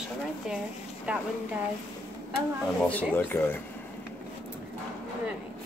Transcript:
Right there. That one does allow I'm also that guy. Alright.